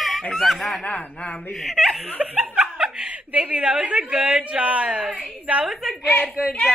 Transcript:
And he's like, nah, nah, nah, I'm leaving. Baby, that was a good job. That was a good, good job.